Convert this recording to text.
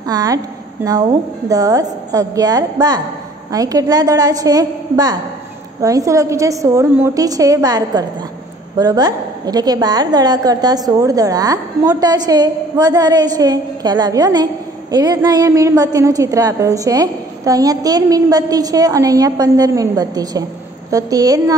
8, 9, 10, 11, 12. અહીં કેટલા દડા છે? 12. તો અહીં શું લખ્યું છે? 16 મોટી છે 12 કરતાં, બરોબર? એટલે કે 12 દડા કરતાં 16 દડા મોટા છે, વધારે છે. ખ્યાલ આવ્યો ને? એવી રીતના અહીંયા મીણબત્તીનું ચિત્ર આપેલું છે. તો અહીંયા 13 મીણબત્તી છે અને અહીંયા 15 મીણબત્તી છે. તો 13ના